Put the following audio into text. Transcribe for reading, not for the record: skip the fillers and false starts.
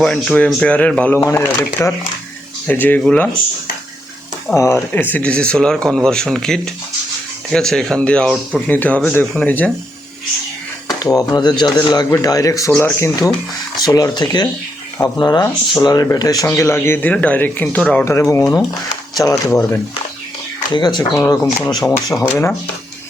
0.2 এম্পিয়ারের ভালো মানের অ্যাডাপ্টার, এই যে এগুলা, আর AC DC solar conversion kit, ঠিক আছে। এখান দিয়ে আউটপুট নিতে হবে, দেখুন এই যে। তো আপনাদের যাদের লাগবে ডাইরেক্ট সোলার, কিন্তু সোলার থেকে আপনারা সোলারের ব্যাটারির সঙ্গে লাগিয়ে দিলে ডাইরেক্ট কিন্তু রাউটার এবং অনু চালাতে পারবেন, ঠিক আছে। কোনো রকম কোনো সমস্যা হবে না।